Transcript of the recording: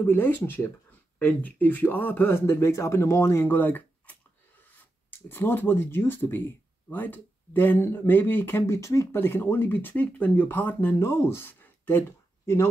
Relationship, and if you are a person that wakes up in the morning and go like, it's not what it used to be, right? Then maybe it can be tweaked, but it can only be tweaked when your partner knows that,